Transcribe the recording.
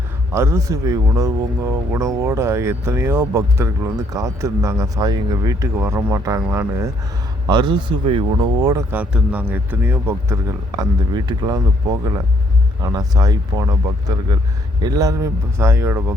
அறுசுவை உணவோட எத்தனையோ பக்தர்கள் வந்து காத்திருந்தாங்க, சாய் எங்கள் வீட்டுக்கு வர மாட்டாங்களான்னு அறுசுவை உணவோடு காத்திருந்தாங்க எத்தனையோ பக்தர்கள். அந்த வீட்டுக்கெலாம் வந்து போகலை. ஆனால் சாய் போன பக்தர்கள் எல்லாருமே சாயோட.